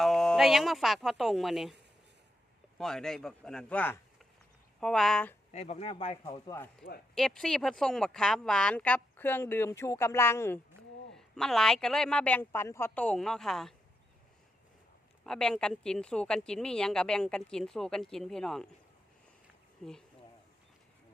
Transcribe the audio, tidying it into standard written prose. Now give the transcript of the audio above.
ได้หยังมาฝากพ่อโต้งมื้อนี้ ห้อยได้บักอันนั้นตัว เพราะว่า ได้บักแนวใบเขาตัว FC เพิ่นส่งบักขามหวานกับเครื่องดื่มชูกำลัง มันหลายก็เลยมาแบ่งปันพ่อโต้งเนาะค่ะ มาแบ่งกันกินสู่กันกิน มีหยังก็แบ่งกันกินสู่กันกินพี่น้อง นี่